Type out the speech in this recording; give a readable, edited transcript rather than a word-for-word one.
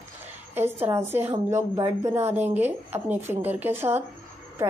इस तरह से हम लोग बड बना लेंगे अपने फिंगर के साथ।